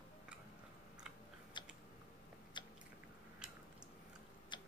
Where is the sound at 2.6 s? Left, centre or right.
Centre.